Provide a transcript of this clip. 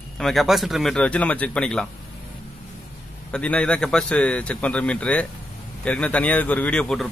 நம்ம கெப்பாசிட்டர் மீட்டரை வச்சு நம்ம செக் பண்ணிக்கலாம். பார்த்தீங்கன்னா இதான் கெப்பாசிட்டர் செக் பண்ணுற மீட்ரு. ஏற்கனவே தனியாக ஒரு வீடியோ போட்டிருப்போம்.